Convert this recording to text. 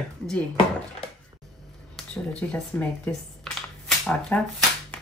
جی۔ چلو جی، let's make this آٹا۔